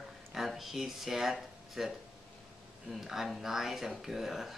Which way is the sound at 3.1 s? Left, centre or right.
Centre.